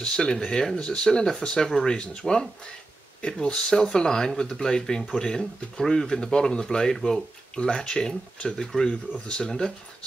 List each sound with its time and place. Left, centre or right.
0.0 s speech: centre
3.4 s speech: left
7.5 s speech: left